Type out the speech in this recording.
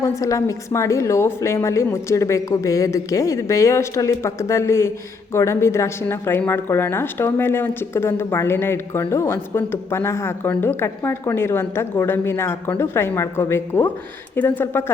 ಒಂದ್ಸಲ ಮಿಕ್ಸ್ ಮಾಡಿ ಲೋ ಫ್ಲೇಮಲ್ಲಿ ಮುಚ್ಚಿಡಬೇಕು ಬೇಯೋದಕ್ಕೆ. ಇದು ಬೇಯೋ ಅಷ್ಟರಲ್ಲಿ ಪಕ್ಕದಲ್ಲಿ ಗೋಡಂಬಿ ದ್ರಾಕ್ಷಿನ ಫ್ರೈ ಮಾಡ್ಕೊಳ್ಳೋಣ. ಸ್ಟವ್ ಮೇಲೆ ಒಂದು ಚಿಕ್ಕದೊಂದು ಬಾಣಲಿನ ಇಟ್ಕೊಂಡು ಒಂದು ಸ್ಪೂನ್ ತುಪ್ಪನ ಹಾಕ್ಕೊಂಡು ಕಟ್ ಮಾಡ್ಕೊಂಡಿರುವಂಥ ಗೋಡಂಬಿನ ಹಾಕ್ಕೊಂಡು ಫ್ರೈ ಮಾಡ್ಕೋಬೇಕು. ಇದೊಂದು ಸ್ವಲ್ಪ.